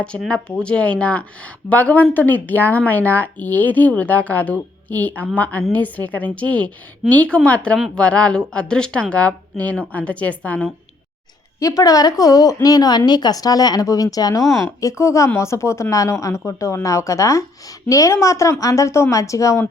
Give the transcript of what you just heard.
చిన్న పూజ అయినా, భగవంతుని ధ్యానమైనా ఏదీ వృధా కాదు. ఈ అమ్మ అన్నీ స్వీకరించి నీకు మాత్రం వరాలు అదృష్టంగా నేను అందచేస్తాను. ఇప్పటి వరకు నేను అన్ని కష్టాలే అనుభవించాను, ఎక్కువగా మోసపోతున్నాను అనుకుంటూ ఉన్నావు కదా. నేను మాత్రం అందరితో మంచిగా.